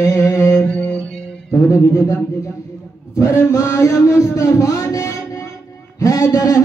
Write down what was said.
तवज्जो कीजिएगा। फरमाया मुस्तफ़ा ने हैदर।